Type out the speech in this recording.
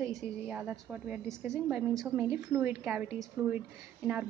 The ECG, yeah, that's what we are discussing, by means of mainly fluid cavities, fluid in our